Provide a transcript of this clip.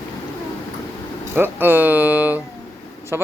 ও।